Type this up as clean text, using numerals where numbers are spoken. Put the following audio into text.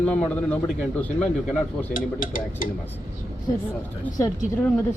Cinema ಮಾಡಿದ್ರೆ nobody can do cinema, you cannot force anybody to act cinemas. Sir, ಚಿತ್ರರಂಗದ.